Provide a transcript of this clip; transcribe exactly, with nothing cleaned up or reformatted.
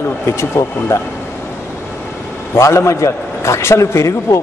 పెచ్చిపోకుండా, వాళ్ళ మధ్య కక్షలు పెరిగిపో.